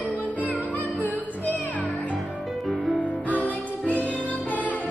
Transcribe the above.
One there will have moved here. I like to be in a